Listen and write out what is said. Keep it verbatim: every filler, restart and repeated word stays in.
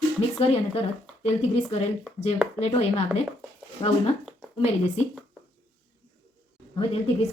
Mix કરી અને તરત તેલથી ગ્રીસ કરેલ જે પ્લેટ હોય એમાં આપણે બાઉલમાં ઉમેરી દેશી. હવે તેલથી ગ્રીસ.